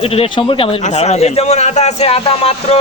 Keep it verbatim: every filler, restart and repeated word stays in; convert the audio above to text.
একটু রেট সম্পর্কে আমাদের একটু ধারণা দেন। আচ্ছা, এই যেমন আদা আছে, আদা মাত্র।